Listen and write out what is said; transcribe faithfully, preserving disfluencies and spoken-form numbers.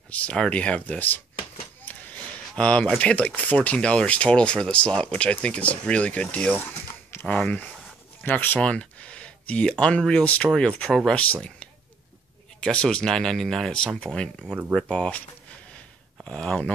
I already have this. Um, I paid like fourteen dollars total for this lot, which I think is a really good deal. Um, next one, The Unreal Story of Pro Wrestling. I guess it was nine ninety-nine at some point. What a ripoff. Uh, I don't know.